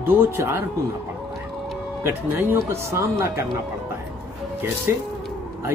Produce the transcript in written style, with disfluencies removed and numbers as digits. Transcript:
दो चार होना पड़ता है, कठिनाइयों का सामना करना पड़ता है। कैसे?